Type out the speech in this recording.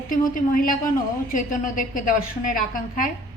ভক্তিমতী মহিলাগণও চৈতন্যদেবকে দর্শনের আকাঙ্ক্ষায়।